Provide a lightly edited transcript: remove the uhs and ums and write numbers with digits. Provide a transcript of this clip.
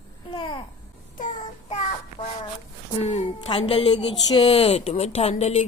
ঠান্ডা লেগেছে, তোমার ঠান্ডা লেগে।